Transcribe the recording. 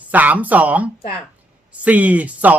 32 จ้ะ 4 2